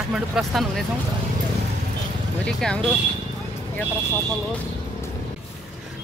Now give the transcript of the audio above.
काठमाडौँ प्रस्थान हुनेछौँ। भोलिको हाम्रो यात्रा सफल होस्।